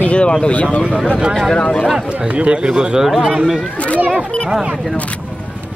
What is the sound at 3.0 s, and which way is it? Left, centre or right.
Speech, centre.